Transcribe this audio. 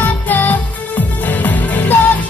Tot.